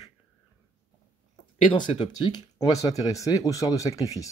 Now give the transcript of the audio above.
Et dans cette optique, on va s'intéresser au sort de sacrifice.